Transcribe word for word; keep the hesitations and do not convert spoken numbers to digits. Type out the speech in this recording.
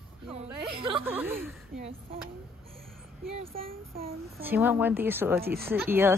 好累哦。一二三，一二三三三。请问温迪数了几次一二？